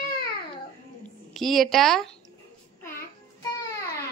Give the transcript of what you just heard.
কি এটা?